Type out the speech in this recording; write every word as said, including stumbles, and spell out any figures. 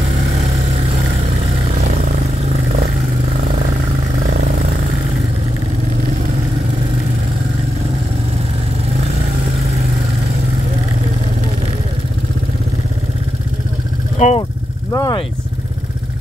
Oh, nice.